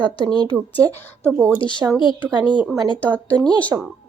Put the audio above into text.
তত্ত্ব নিয়ে ঢুকছে। তো বৌদির সঙ্গে একটুখানি মানে তত্ত্ব নিয়ে।